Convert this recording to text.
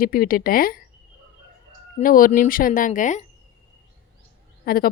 திருப்பி விட்டுட்டேன். இன்னும் ஒரு நிமிஷம் தாங்க. அதுக்கப்புறம்.